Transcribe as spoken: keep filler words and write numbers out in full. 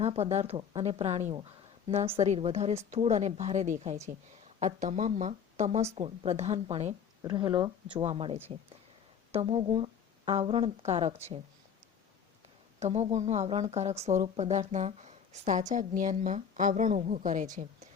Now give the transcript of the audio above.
પદાર્થો અને પ્રાણીઓના શરીર વધારે સ્થૂળ અને ભારે દેખાય છે. આ તમામમાં તમસ ગુણ પ્રધાનપણે રહેલો જોવા મળે છે. તમોગુણ આવરણકારક છે. તમોગુણનું આવરણકારક સ્વરૂપ પદાર્થના સાચા જ્ઞાનમાં આવરણ ઊભું કરે છે.